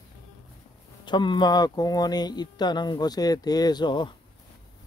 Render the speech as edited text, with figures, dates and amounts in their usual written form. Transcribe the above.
천마공원이 있다는 것에 대해서.